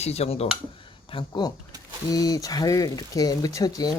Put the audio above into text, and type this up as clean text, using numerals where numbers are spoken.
정도 담고 이 잘 이렇게 묻혀진.